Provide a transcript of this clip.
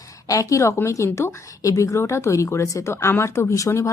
একই রকমই কিন্তু এই বিগ্রহটা তৈরি করেছে। তো আমার তো ভীষণই ভালো।